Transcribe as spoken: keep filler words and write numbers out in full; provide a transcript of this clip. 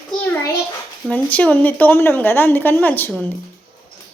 మంచిగా ఉంది, తోమినాం కదా అందుకని మంచిగా ఉంది.